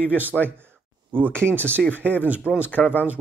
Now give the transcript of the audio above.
Previously, we were keen to see if Havens Bronze Caravans